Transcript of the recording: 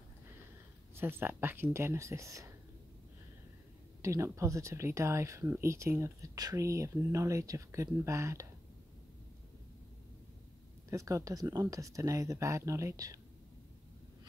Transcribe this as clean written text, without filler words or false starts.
It says that back in Genesis. Do not positively die from eating of the tree of knowledge of good and bad. Because God doesn't want us to know the bad knowledge.